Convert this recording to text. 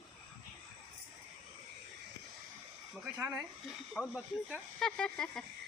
मका छान आहे, खाऊन बघतेस का?